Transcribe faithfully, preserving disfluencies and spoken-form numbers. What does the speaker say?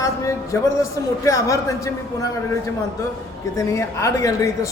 आज मी जबरदस्त मोठे आभार त्यांचे मी पुन्हा गाडगीळचे मानतो की त्यांनी ही आर्ट गॅलरी इथं.